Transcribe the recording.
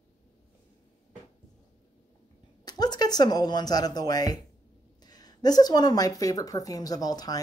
Let's get some old ones out of the way. This is one of my favorite perfumes of all time.